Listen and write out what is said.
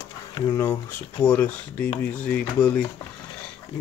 You know, support us, DBZ, Bully.